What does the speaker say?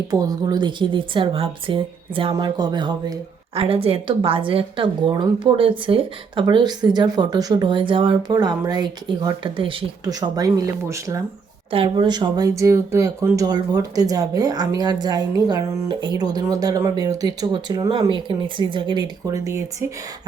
পোজগুলো দেখিয়ে দিচ্ছে আর ভাবছে যে আমার কবে হবে। আর আজ এত বাজে একটা গরম পড়েছে। তারপরে সৃজার ফটোশ্যুট হয়ে যাওয়ার পর আমরা এই ঘরটাতে এসে একটু সবাই মিলে বসলাম। তারপরে সবাই যেহেতু এখন জল ভরতে যাবে, আমি আর যাইনি, কারণ এই রোদের মধ্যে আর আমার বেরোতে ইচ্ছে করছিল না। আমি এখানে সৃজাকে রেডি করে দিয়েছি।